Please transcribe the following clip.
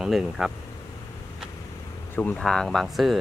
1ครับ ชุมทางบางซื่อ